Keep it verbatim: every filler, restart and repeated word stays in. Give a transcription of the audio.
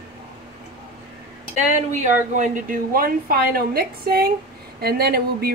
Then we are going to do one final mixing, and then it will be